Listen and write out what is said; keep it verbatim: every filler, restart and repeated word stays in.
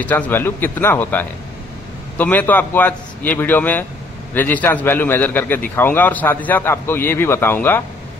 Resistance value कितना होता है। तो मैं तो आपको आज ये वीडियो में resistance value major करके दिखाऊंगा और साथ ही साथ आपको ये भी बताऊंगा।